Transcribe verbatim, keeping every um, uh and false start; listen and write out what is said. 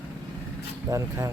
ด้านข้าง